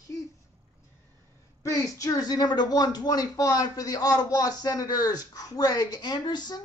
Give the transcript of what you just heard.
Keith. Base jersey number to 125 for the Ottawa Senators, Craig Anderson.